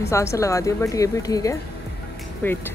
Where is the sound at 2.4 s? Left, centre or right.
Centre.